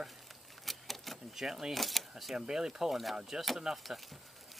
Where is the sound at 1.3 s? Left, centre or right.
Centre.